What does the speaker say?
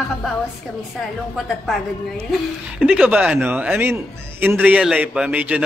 Nakabawas kami sa lungkot at pagod nyo. Yun. Hindi ka ba ano? I mean, in real life ba, medyo